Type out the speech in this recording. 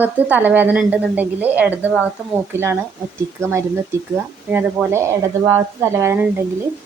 തലവേദന ഉണ്ടെന്നുണ്ടെങ്കിൽ ഇടത് ഭാഗത്ത് മൂക്കിലാണ് ഒറ്റിക്കുക, മരുന്ന് ഒറ്റിക്കുക. പിന്നെ അതുപോലെ ഇടത് ഭാഗത്ത് തലവേദന ഉണ്ടെങ്കിൽ.